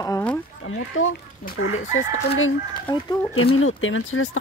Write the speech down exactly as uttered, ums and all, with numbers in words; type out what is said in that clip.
Oo. Amo to, nagpuli siya sa Taculing. Ay, ito. Kaya miluti man sila sa.